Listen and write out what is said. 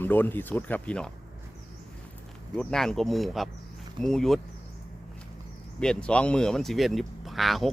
โดนที่สุดครับพี่น้อง หยุดนานกว่าหมู่ครับหมู่หยุด เว้น2 มื้อมันสิเว้นอยู่5-6